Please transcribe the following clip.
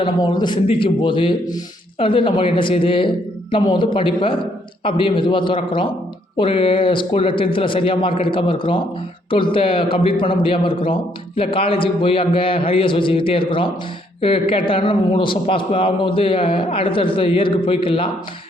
நம்ம வந்து சிந்திக்கும் போது அது நம்ம என்ன செய்யுது, நம்ம வந்து படிப்பை அப்படியே மெதுவாக துறக்கிறோம். ஒரு ஸ்கூலில் 10த்தில் சரியாக மார்க் எடுக்காமல் இருக்கிறோம், 12த்தை கம்ப்ளீட் பண்ண முடியாமல் இருக்கிறோம், இல்லை காலேஜுக்கு போய் அங்கே அரியர்ஸ் வச்சுக்கிட்டே இருக்கிறோம். கேட்டாங்கன்னா நம்ம 3 வருஷம் பாஸ், அவங்க வந்து அடுத்தடுத்த இயருக்கு போய்க்கலாம்.